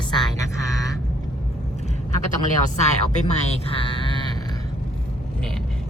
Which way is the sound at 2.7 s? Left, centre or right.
Left.